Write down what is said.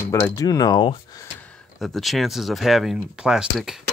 But I do know that the chances of having plastic